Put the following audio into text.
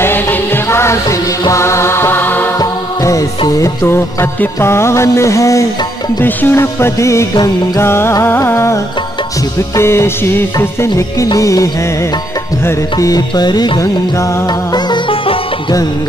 विंध्यवासिनी माँ। ऐसे तो अति पावन है विष्णुपदी गंगा, शिव के शीश से निकली है धरती पर गंगा। गंगा।